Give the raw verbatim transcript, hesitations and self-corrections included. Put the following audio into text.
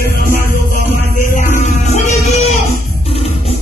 What is it?